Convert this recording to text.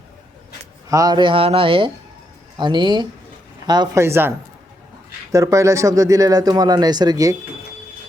हा रेहान आहे आणि हा फैजान. तर पहिला शब्द दिलेला आहे तुम्हाला नैसर्गिक.